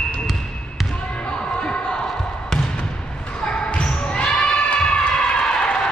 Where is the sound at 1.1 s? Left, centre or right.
Left.